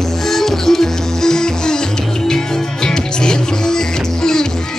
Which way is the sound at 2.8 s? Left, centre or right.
Left.